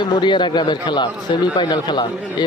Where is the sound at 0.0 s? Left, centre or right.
Left.